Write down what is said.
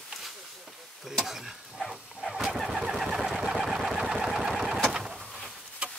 Поехали.